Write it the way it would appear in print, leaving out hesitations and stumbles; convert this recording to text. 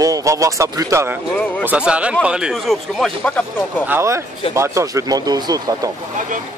Bon, on va voir ça plus tard. Hein. Ouais, bon, ça sert à rien de parler. Parce que moi, j'ai pas capté encore. Ah ouais? Bah attends, je vais demander aux autres, attends.